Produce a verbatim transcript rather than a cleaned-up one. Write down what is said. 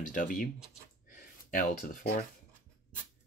W, L to the fourth.